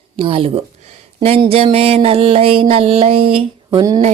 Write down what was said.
4. నెంజమే నల్లై నల్లై.